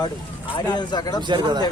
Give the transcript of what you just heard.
Audience అక్కడ. చూశారు కదా.